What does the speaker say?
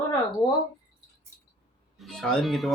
না গো। সারাদিন কি তোমার?